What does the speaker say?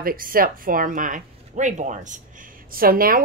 Except for my reborns. So now